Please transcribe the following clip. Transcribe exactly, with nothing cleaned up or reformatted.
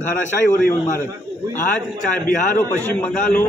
धराशायी हो रही है इमारत। आज चाहे बिहार हो, पश्चिम बंगाल हो।